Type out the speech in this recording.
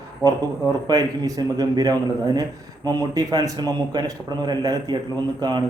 ഉറപ്പായിരിക്കും ഈ സിനിമ ഗംഭീരമാവുന്നുള്ളത്. അതിന് മമ്മൂട്ടി ഫാൻസിന്, മമ്മൂക്കാനെ ഇഷ്ടപ്പെടുന്നവരെല്ലാവരും തിയേറ്ററിൽ വന്ന് കാണുക.